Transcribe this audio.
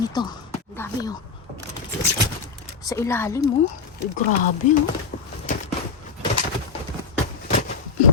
Ito, ang dami oh. Sa ilalim oh. Eh, grabe oh.